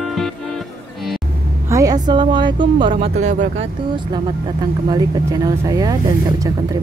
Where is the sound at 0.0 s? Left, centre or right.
Centre.